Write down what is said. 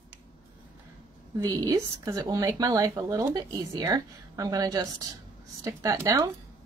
these because it will make my life a little bit easier. I'm going to just stick that down.